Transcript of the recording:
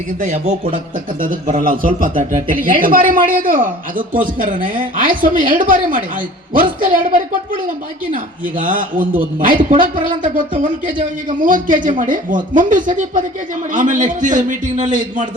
Above ಕೊಡತಕ್ಕಂಥದಕ್ಕೆ ಬರಲ್ಲ, ಒಂದ್ ಸ್ವಲ್ಪ ಎರಡು ಬಾರಿ ಮಾಡಿ ಅದು. ಅದಕ್ಕೋಸ್ಕರನೇ. ಆಯ್ತು ಸ್ವಾಮಿ, ಎರಡು ಬಾರಿ ಮಾಡಿ. ಆಯ್ತು. ವರ್ಷದಲ್ಲಿ ಎರಡು ಬಾರಿ ಕೊಟ್ಬಿಡಿ ನಮ್ಮ ಬಾಕಿನ. ಈಗ ಒಂದು ಒಂದು ಆಯ್ತು, ಕೊಡಕ್ ಬರಲ್ಲ ಅಂತ ಗೊತ್ತು. 1 ಕೆಜಿ, ಈಗ 30 ಕೆಜಿ ಮಾಡಿ. 30. ಮುಂದೆ ಸತಿ 20 ಕೆಜಿ ಮಾಡಿ. ಆಮೇಲೆ ನೆಕ್ಸ್ಟ್ ಮೀಟಿಂಗ್ ನಲ್ಲಿ ಇದು ಮಾಡ್ತಾರೆ.